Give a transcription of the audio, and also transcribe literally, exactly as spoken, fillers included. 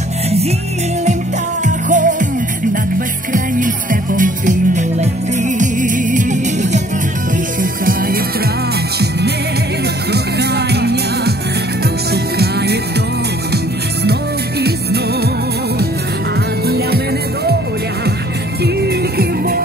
Вільним птахом над безкрайнім степом ти лети. Хто шукає втрачене кохання, хто шукає долю знов і знов, а для мене доля тільки.